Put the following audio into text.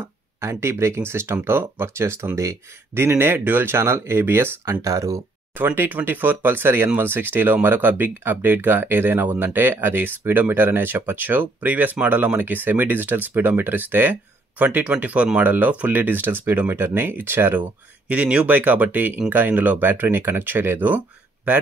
Anti breaking సిస్టమ్తో work చేస్తుంది. దీనినే dual channel ABS అంటారు. 2024 పల్సర్ N160లో మరొక బిగ్ అప్డేట్గా ఏదైనా ఉందంటే అది స్పీడోమీటర్ అనే చెప్పొచ్చు. ప్రీవియస్ మోడల్లో మనకి semi digital speedometer ఇస్తే 2024 మోడల్లో ఫుల్లీ డిజిటల్ స్పీడోమీటర్ని ఇచ్చారు. ఇది న్యూ బైక్ కాబట్టి ఇంకా ఇందులో బ్యాటరీని కనెక్ట్ చేయలేదు.